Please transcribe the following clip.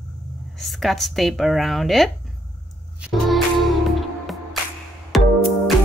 Scotch tape around it.